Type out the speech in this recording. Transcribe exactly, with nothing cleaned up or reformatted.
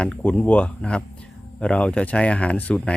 ขุนวัวนะครับ เราจะใช้อาหารสูตรไหน